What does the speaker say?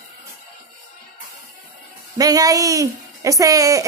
Ven aí ese.